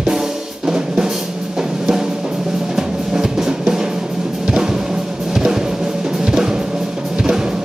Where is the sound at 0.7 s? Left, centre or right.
Centre.